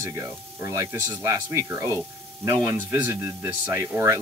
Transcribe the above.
Ago, or like this is last week, or oh, no one's visited this site, or at